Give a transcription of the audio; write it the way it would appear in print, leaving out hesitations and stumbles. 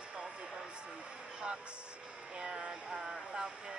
Bald eagles and hawks and falcons.